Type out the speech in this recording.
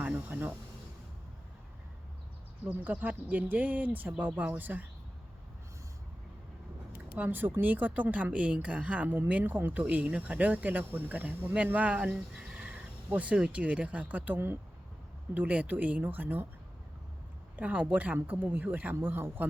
เนาะค่ะเนาะ ลมก็พัดเย็นๆ ซะเบาๆ ซะ ความสุขนี้ก็ต้องทำเองค่ะ หาโมเมนต์ของตัวเองเด้อค่ะเด้อ แต่ละคนก็ได้ บ่แม่นว่าอันบ่เชื่อจือเด้อค่ะ ก็ต้องดูแลตัวเองเนาะค่ะเนาะ ถ้าเฮาบ่ทำก็บ่มีผู้ทำให้เฮา ความ